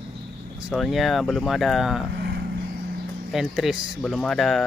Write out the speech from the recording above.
Soalnya belum ada entries, belum ada.